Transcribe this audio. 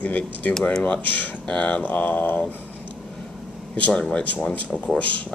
He didn't do very much, and he only writes ones, of course.